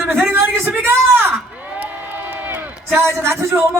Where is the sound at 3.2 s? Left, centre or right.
Right.